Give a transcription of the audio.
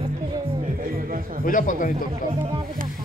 Hogy apa tanította?